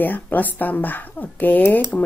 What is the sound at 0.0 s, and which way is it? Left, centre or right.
Speech, left.